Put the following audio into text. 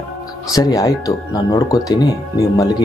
ಸರಿ ಆಯಿತು, ನಾನು ನೋಡ್ಕೋತೀನಿ, ನೀವು ಮಲಗಿ.